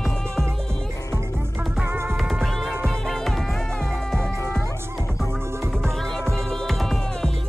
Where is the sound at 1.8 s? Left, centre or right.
Right.